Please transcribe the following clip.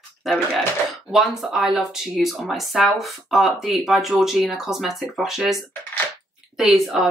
There we go. Ones that I love to use on myself are the By Georgina cosmetic brushes. These are